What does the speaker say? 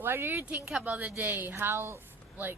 What do you think about the day? How, like,